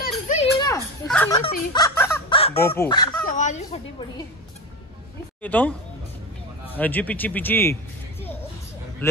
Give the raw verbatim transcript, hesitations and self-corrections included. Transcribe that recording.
बोपू। इसकी आवाज भी फटी पड़ी है। ये तो जी पीछे पीछे।